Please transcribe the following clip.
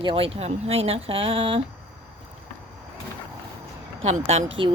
ยอยทำให้นะคะ ทำตามคิว